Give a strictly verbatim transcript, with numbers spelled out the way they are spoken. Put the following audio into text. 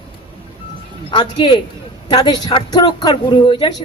আজকে তাদের স্বার্থ রক্ষার গুরু হয়ে যায়।